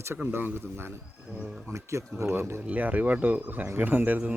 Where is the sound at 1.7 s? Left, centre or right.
Right.